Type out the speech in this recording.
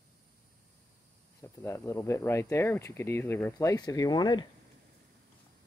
Except for that little bit right there, which you could easily replace if you wanted.